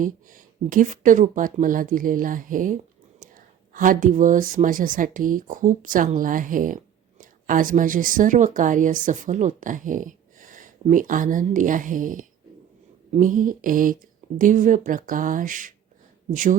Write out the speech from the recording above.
Gift रूपात मला दिलेला आहे. हा दिवस माझ्यासाठी खूप चांगला आहे. आज माझे सर्व कार्य सफल होत आहे. मी आनंदी आहे. मी एक दिव्य प्रकाश ज्योत.